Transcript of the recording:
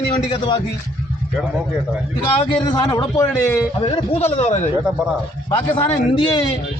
ഈ വണ്ടിക്കകത്ത് ബാക്കി ഈ കാകെ ഇരുന്ന സാധനം എവിടെ പോയടേ? ചേട്ടൻ പറ. ബാക്കി സാധനം എന്തിയേ?